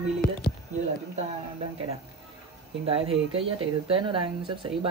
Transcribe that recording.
Ml như là chúng ta đang cài đặt. Hiện tại thì cái giá trị thực tế nó đang xấp xỉ.